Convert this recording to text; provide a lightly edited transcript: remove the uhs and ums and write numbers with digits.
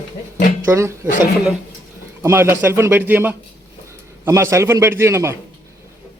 చూడండి, cell phone అమ్మా, నా సెల్ ఫోన్ బయట తీయమ్మా. అమ్మా, సెల్ ఫోన్ బయట తీయండి అమ్మా.